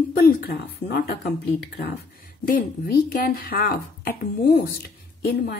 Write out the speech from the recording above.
Simple graph, not a complete graph, then we can have at most n.